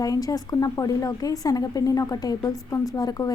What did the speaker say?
Grind చేసుకున్న పొడిలోకి శనగపిండిని 1 table spoons వరకు.